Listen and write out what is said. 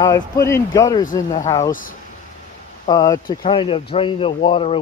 I've put in gutters in the house to kind of drain the water.